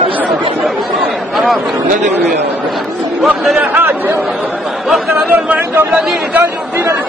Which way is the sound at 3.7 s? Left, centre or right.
Right.